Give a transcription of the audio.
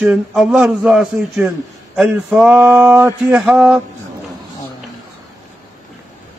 Allah rızası için. El Fatiha.